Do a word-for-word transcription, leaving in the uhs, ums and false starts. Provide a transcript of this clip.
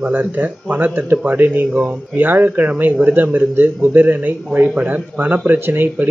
வளர்க்க பணத்தட்டுப்பாடு நீங்கும். வியாழக்கிழமை விரதமிருந்து குபேரனை வழிபட பணப்பிரச்சனை.